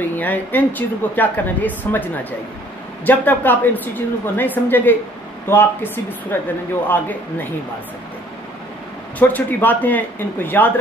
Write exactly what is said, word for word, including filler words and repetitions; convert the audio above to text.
हैं, इन चीज़ों को क्या करना चाहिए, समझना चाहिए। जब तक आप इन चीज़ों को नहीं समझेंगे तो आप किसी भी सूरत में जो आगे नहीं बढ़ सकते। छोटी छोटी बातें हैं, इनको याद।